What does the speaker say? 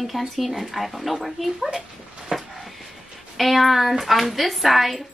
Canteen, and I don't know where he put it. And on this side,